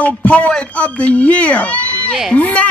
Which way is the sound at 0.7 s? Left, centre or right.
Left.